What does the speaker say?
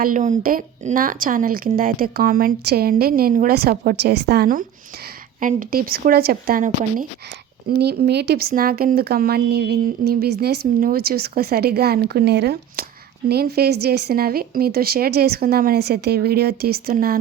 వాళ్ళు ఉంటే నా ఛానల్ కింద అయితే కామెంట్ చేయండి, నేను కూడా సపోర్ట్ చేస్తాను. అండ్ టిప్స్ కూడా చెప్తాను కొన్ని. మీ టిప్స్ నాకెందుకమ్మా, నీ బిజినెస్ నువ్వు చూసుకో సరిగా అనుకునేరు. నేను ఫేస్ చేసినవి మీతో షేర్ చేసుకుందాం అనేసి అయితే వీడియో తీస్తున్నాను.